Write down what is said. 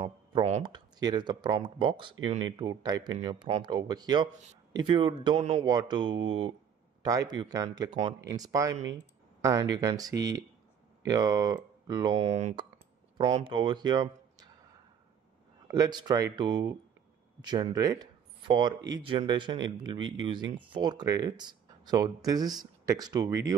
prompt. Here is the prompt box. You need to type in your prompt over here. If you don't know what to type, you can click on inspire me and you can see a long prompt over here. Let's try to generate. For each generation, it will be using 4 credits. So this is text to video.